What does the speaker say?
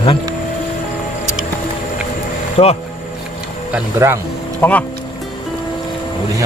Kan? Tuh. Ikan gerang. Tengah. Udah.